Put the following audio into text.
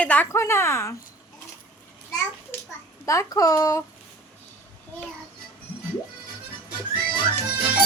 दाखव ना, दाखव.